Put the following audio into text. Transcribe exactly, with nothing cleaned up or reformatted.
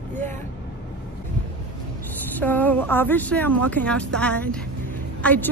Yeah. So obviously I'm walking outside. I just